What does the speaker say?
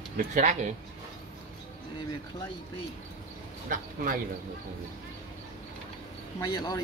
វាច្រាស់ហ៎ វាខ្លីពេក ដាក់ថ្មីលើ ថ្មីល្អ។